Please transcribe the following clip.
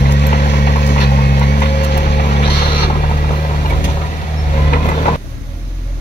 (no speech)